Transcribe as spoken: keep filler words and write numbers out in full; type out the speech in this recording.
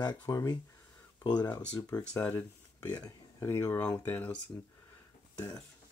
Pack for me. Pulled it out, was super excited. But yeah, how can you go wrong with Thanos and Death?